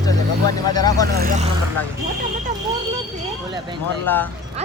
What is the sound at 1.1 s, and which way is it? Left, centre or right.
Speech, right.